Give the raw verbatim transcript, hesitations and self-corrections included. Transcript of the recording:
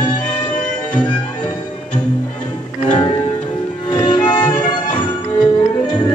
(no speech)